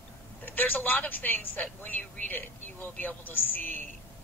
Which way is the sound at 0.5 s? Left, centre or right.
Left.